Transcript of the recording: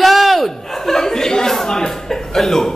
Alone. He is alone.